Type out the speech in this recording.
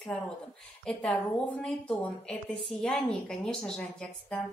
Кислородом. Это ровный тон, это сияние и, конечно же, антиоксидант.